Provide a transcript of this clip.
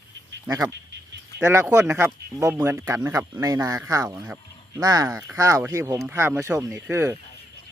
นะครับ แต่ละคนนะครับบ่เหมือนกันนะครับ ในนาข้าวนะครับ หน้าข้าวที่ผมพามาชมนี่คือ